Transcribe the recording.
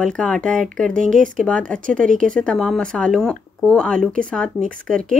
का आटा ऐड कर देंगे। इसके बाद अच्छे तरीके से तमाम मसालों को आलू के साथ मिक्स करके।